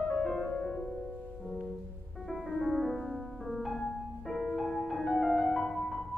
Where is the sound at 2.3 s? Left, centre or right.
Centre.